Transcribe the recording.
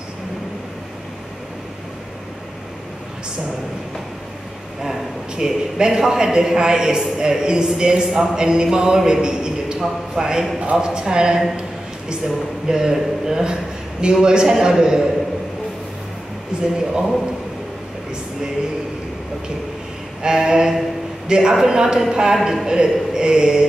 Sorry. Okay. Bangkok had the highest incidence of animal rabies in the top five of Thailand. Is the new version of the is the new, oh, it's very okay. The upper northern part.